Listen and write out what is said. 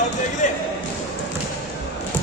Gidi.